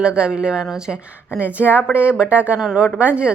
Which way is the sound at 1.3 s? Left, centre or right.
Right.